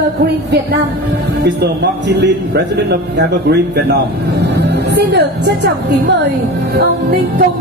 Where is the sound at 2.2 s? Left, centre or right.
Right.